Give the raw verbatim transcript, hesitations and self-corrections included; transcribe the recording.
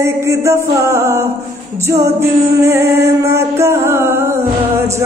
एक दफा जो दिल ने ना कहा।